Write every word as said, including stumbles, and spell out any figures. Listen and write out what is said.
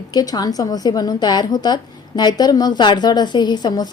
इतके छान समोसे बनवून तयार होतात, नाहीतर मग जाडजाड असे हे समोसे.